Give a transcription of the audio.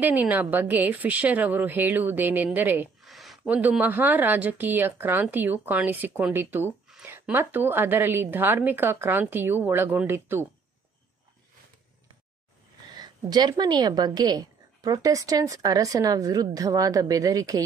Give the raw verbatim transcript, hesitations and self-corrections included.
ಸ್ವೀಡನ್ನಿನ ಬಗ್ಗೆ ಫಿಶರ್ ಅವರು ಹೇಳುವುದೇನೆಂದರೆ, ಒಂದು ಮಹಾ ರಾಜಕೀಯ ಕ್ರಾಂತಿಯು ಕಾಣಿಸಿಕೊಂಡಿತು ಮತ್ತು ಅದರಲ್ಲಿ ಧಾರ್ಮಿಕ ಕ್ರಾಂತಿಯು ಒಳಗೊಂಡಿತ್ತು. ಜರ್ಮನಿಯ ಬಗ್ಗೆ ಪ್ರೊಟೆಸ್ಟೆಂಟ್ಸ್ ಅರಸನ ವಿರುದ್ಧವಾದ ಬೆದರಿಕೆಯು.